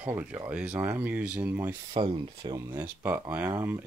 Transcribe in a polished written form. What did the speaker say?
Apologise, I am using my phone to film this, but I am